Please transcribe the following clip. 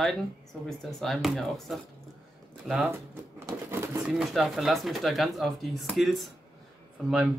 So wie es der Simon ja auch sagt. Klar, beziehe mich da, verlasse mich da ganz auf die Skills von meinem.